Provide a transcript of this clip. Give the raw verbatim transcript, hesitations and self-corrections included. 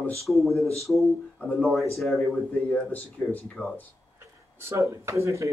A school within a school and the laureates area with the, uh, the security cards. Certainly, physically.